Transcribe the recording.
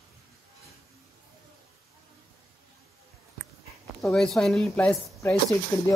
तो guys finally price set कर दिया।